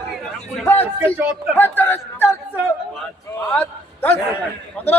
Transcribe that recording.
5, 74, 400, 5, 10, 15।